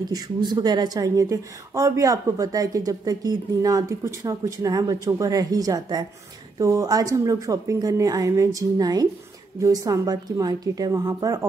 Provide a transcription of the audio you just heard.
के शूज़ वगैरह चाहिए थे। और भी आपको पता है कि जब तक ईद नहीं ना आती कुछ ना कुछ ना है बच्चों का रह ही जाता है। तो आज हम लोग शॉपिंग करने आए हुए हैं G9 जो इस्लामाबाद की मार्केट है वहाँ पर।